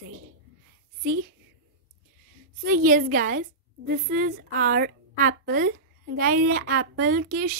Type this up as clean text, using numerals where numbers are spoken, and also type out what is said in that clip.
See? So yes guys, this is our apple. Guys, ये apple के।